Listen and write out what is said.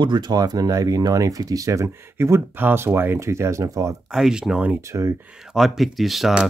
Would retire from the Navy in 1957. He would pass away in 2005, aged 92. I picked this